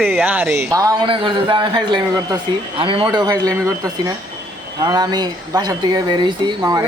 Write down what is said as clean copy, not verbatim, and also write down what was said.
আরে মামা মনে করছে যে আমি ফাইজলামি করতেছি, আমি মোটেও ফাইজলামি করতেছি না, কারণ আমি বাসার থেকে বেরিয়েছি মামার।